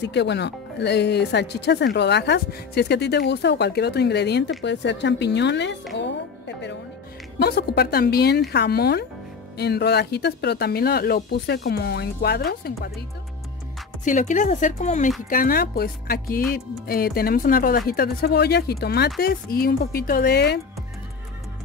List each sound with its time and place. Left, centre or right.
0.0 s speech: left
5.9 s music: left
7.3 s speech: left
14.0 s speech: left